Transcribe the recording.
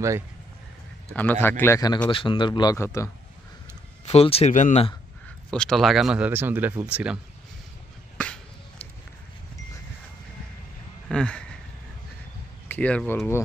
ভাই আমরা থাকলে এখানে কত সুন্দর ব্লগ হতো। ফুল ছিঁড়বেন না, পোস্টটা লাগানো যাতে সময় দিলে ফুল ছিঁড়াম। হ্যাঁ, কি আর বলবো।